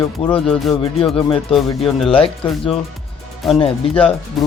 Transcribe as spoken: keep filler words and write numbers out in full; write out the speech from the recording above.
પૂરો જોજો. વિડીયો ગમે તો વિડીયોને લાઈક કરજો અને બીજા ગ્રુપ.